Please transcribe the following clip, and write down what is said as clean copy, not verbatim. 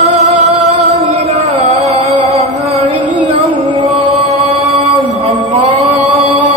إله إلا الله. الله.